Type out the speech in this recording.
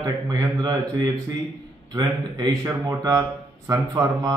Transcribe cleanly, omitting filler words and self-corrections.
Tech Mahindra, HDFC, Trent, Eicher Motor, Sun Pharma,